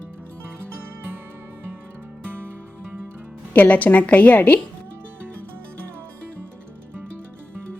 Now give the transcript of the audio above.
ಎಲ್ಲ ಚೆನ್ನಾಗಿ ಕೈಯಾಡಿ.